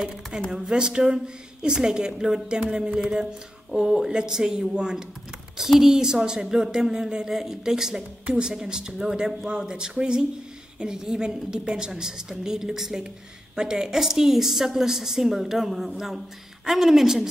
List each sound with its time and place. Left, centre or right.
0.0 s a woman's voice: centre
2.6 s a sound: centre
3.7 s speech: centre